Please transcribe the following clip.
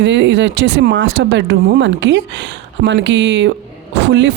ఇది వచ్చేసి master bedroom. మనకి ఫుల్లీ.